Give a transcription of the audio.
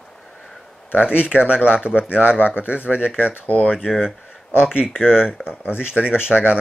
Tehát így kell meglátogatni árvákat, özvegyeket, hogy akik az Isten igazságának